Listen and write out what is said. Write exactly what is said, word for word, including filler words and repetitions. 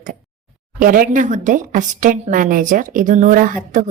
ಎರಡನೇ ಹುದ್ದೆ assistant manager. ಇದು ನೂರ ಹತ್ತು.